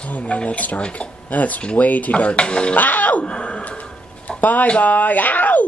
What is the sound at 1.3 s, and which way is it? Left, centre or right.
Dishes, left.